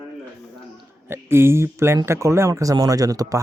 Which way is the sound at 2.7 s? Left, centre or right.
Right.